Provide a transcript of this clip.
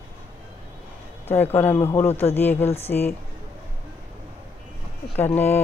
তো এখন আমি হলুদও দিয়ে ফেলছি। এখানে।